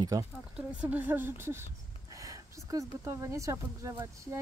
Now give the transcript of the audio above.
O której sobie zażyczysz. Wszystko jest gotowe, nie trzeba podgrzewać.